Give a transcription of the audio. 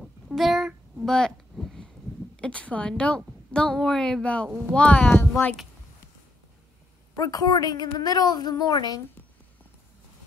there, but it's fine. Don't worry about why I'm like recording in the middle of the morning.